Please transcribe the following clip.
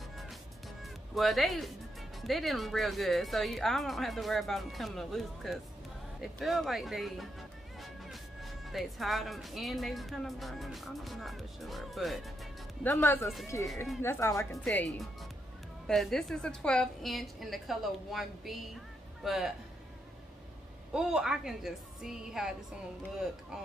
Well, they did them real good, so I don't have to worry about them coming loose because they feel like they tied them and they kind of burned them. I'm not for sure, but them mugs are secure. That's all I can tell you. But this is a 12-inch in the color 1B. But oh, I can just see how this one will look.